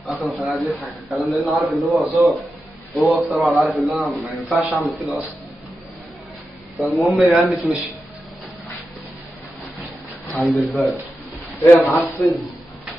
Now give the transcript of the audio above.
أكرم كان قاعد يضحك على الكلام لأنه عارف ان هو هزار، هو أكتر واحد عارف ان أنا ما ينفعش اعمل كده أصلا. فالمهم هي قامت مشي عند الباب. إيه يا معفن؟